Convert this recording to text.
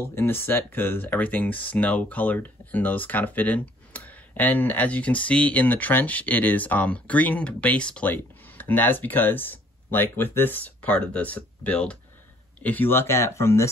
In this set because everything's snow colored and those kind of fit in. And as you can see in the trench, it is green base plate. And that is because, like with this part of this build, if you look at it from this